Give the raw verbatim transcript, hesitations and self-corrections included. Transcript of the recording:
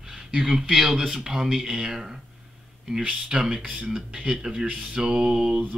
You can feel this upon the air, in your stomachs, in the pit of your souls.